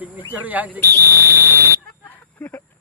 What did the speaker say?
Signature yan.